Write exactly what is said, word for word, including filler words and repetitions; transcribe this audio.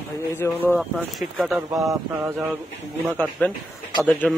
ভাই এই যে হলো আপনার শীট কাটার বা আপনারা যারা গুনা কাটবেন তাদের জন্য।